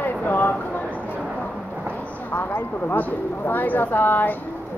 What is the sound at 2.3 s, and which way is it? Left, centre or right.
Speech, left.